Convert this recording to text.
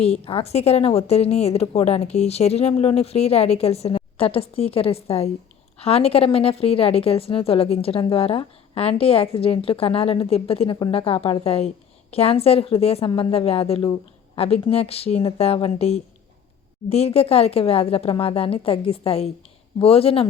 ఇవి ఆక్సీకరణ ఒత్తిడిని ఎదుర్కోవడానికి శరీరంలోని ఫ్రీ రాడికల్స్ను తటస్థీకరిస్తాయి. హానికరమైన ఫ్రీ రాడికల్స్ను తొలగించడం ద్వారా యాంటీ ఆక్సిడెంట్లు కణాలను దెబ్బతినకుండా కాపాడతాయి. క్యాన్సర్, హృదయ సంబంధ వ్యాధులు, అభిజ్ఞా క్షీణత వంటి దీర్ఘకాలిక వ్యాధుల ప్రమాదాన్ని తగ్గిస్తాయి. భోజనం.